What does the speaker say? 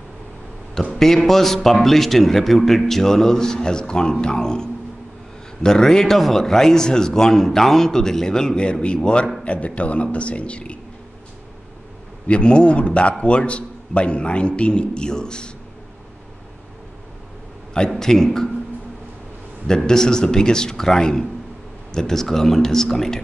The papers published in reputed journals has gone down. The rate of rise has gone down to the level where we were at the turn of the century. We have moved backwards by 19 years. I think that this is the biggest crime that this government has committed.